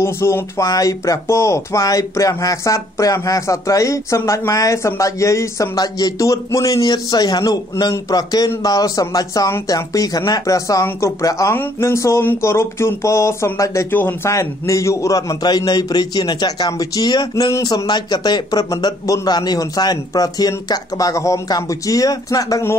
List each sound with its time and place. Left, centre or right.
0.0 s speech: left
0.7 s speech: left
5.8 s speech: left
13.9 s speech: left
14.3 s speech: left
15.4 s speech: left
17.6 s speech: left
19.2 s speech: left